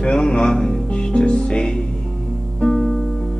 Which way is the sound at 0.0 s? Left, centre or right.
Centre.